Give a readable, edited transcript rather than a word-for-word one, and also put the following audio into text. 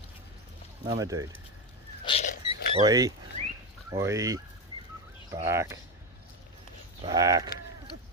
Mama dude. Oi. Oi. Back. Back.